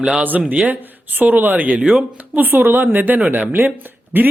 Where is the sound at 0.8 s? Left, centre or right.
Right.